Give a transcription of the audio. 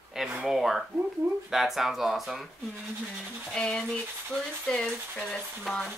And more. That sounds awesome. And the exclusives for this month.